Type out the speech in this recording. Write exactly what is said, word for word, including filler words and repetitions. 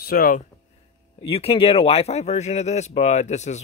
So you can get a Wi-Fi version of this, but this is